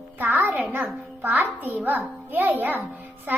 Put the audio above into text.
ಕಾರಣ, ಪಾರ್ಥಿವ, ವ್ಯಯ.